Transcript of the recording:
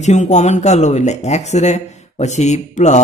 હું કોમન કરી લઉં એટલે એક્સ રહે, પછી પ્લસ.